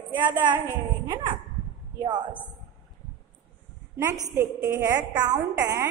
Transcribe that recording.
ज्यादा है, है ना? यस। नेक्स्ट देखते हैं, काउंट एंड।